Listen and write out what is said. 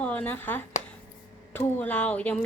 นะคะ to เรายัง